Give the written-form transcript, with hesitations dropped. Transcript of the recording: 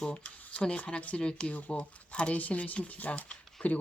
손에 가락지를 끼우고 발에 신을 신기라. 그리고.